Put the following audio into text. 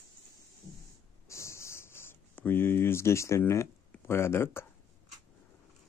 Bu yüzgeçlerini boyadık.